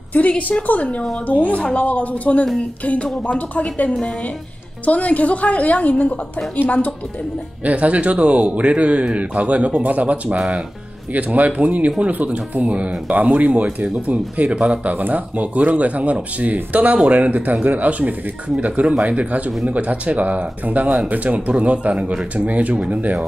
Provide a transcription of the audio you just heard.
드리기 싫거든요. 너무 잘 나와가지고 저는 개인적으로 만족하기 때문에 저는 계속 할 의향이 있는 것 같아요. 이 만족도 때문에. 예, 사실 저도 의뢰를 과거에 몇 번 받아봤지만 이게 정말 본인이 혼을 쏟은 작품은 아무리 뭐 이렇게 높은 페이를 받았다거나 뭐 그런 거에 상관없이 떠나보내는 듯한 그런 아쉬움이 되게 큽니다. 그런 마인드를 가지고 있는 것 자체가 상당한 열정을 불어넣었다는 것을 증명해주고 있는데요.